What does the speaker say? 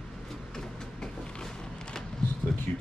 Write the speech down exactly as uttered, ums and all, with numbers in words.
It's the Q.